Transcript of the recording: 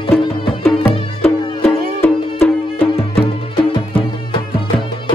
(no speech)